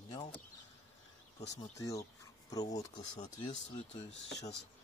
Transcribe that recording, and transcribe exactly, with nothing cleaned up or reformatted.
Снял, посмотрел, проводка соответствует, то есть сейчас.